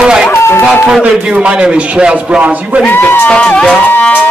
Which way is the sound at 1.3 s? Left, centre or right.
Centre.